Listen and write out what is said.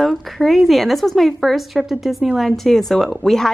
So crazy. And this was my first trip to Disneyland too. So we had